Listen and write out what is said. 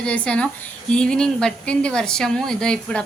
చేశాను. ఈవినింగ్ పట్టింది వర్షము. ఇదో ఇప్పుడు.